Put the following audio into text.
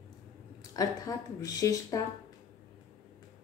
अर्थात विशेषता।